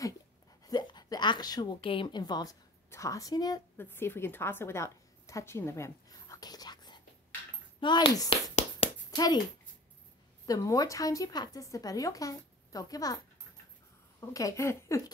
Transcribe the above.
The actual game involves tossing it. Let's see if we can toss it without touching the rim. Okay, Jackson. Nice. Teddy, the more times you practice, the better you'll get. Don't give up. Okay.